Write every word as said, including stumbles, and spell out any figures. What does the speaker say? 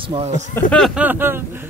Smiles.